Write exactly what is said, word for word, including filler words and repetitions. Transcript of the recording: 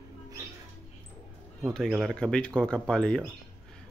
Pronto aí, galera, acabei de colocar palha aí, ó.